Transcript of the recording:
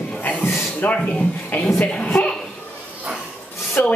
And he snorted and he said, So.